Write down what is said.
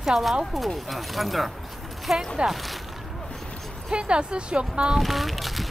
小老虎。嗯，panda。 Panda。Panda 是熊猫吗？